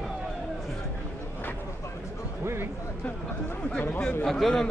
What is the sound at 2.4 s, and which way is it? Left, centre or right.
Speech, right.